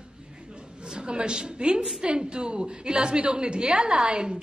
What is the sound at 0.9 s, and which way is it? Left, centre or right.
A man's voice, right.